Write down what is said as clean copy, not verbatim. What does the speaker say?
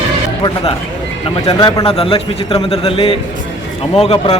ಪಟ್ಟಣದ ನಮ್ಮ ಚನ್ನರಾಯಪಟ್ಟಣ ಧನಲಕ್ಷ್ಮಿ ಚಿತ್ರಮಂದಿರದಲ್ಲಿ ಅಮೋಘ.